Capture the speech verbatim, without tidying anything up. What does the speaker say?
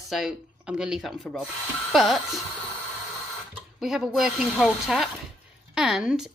So I'm gonna leave that one for Rob. But we have a working whole tap, and